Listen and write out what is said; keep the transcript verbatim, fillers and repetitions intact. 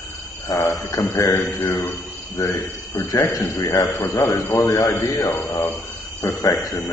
uh, compared to the projections we have towards others or the ideal of perfection.